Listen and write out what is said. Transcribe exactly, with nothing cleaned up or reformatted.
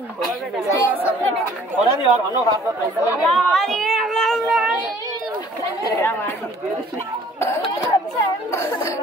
করে দিও।